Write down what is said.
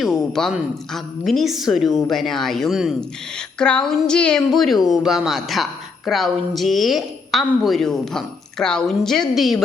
രൂപം അഗ്നിസ്വരൂപനായും. ക്രൗഞ്ചേമ്പുരൂപമഥ ക്രൗഞ്ചേ അമ്പുരൂപം ക്രൗഞ്ചദ്വീപ.